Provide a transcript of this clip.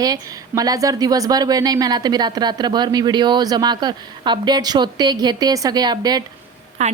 मला जर दिवसभर वेळ नाही मिळाला तर मी रात्रभर मी व्हिडिओ जमा अपडेट शोधते, घेते सगळे अपडेट. आणि.